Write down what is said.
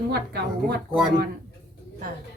งวดเก่างวดก่อน ค่ะ